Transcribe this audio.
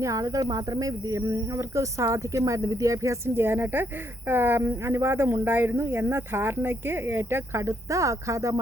ആളുകൾ മാത്രമേ അവർക്ക് സാധിക്കുമായിരുന്നു, വിദ്യാഭ്യാസം ചെയ്യാനായിട്ട് അനുവാദമുണ്ടായിരുന്നു എന്ന ധാരണയ്ക്ക് ഏറ്റ കടുത്ത ആഘാതം.